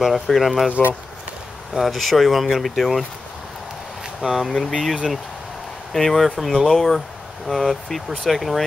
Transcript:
But I figured I might as well just show you what I'm going to be doing. I'm going to be using anywhere from the lower feet per second range.